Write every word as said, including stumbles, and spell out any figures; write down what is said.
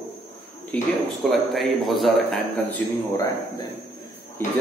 ठीक है, उसको लगता है ये बहुत ज्यादा टाइम कंज्यूमिंग हो रहा है, then he.